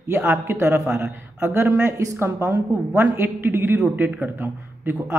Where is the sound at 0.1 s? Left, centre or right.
Right.